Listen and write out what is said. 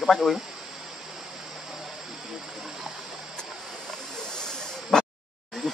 បាច់អុយ។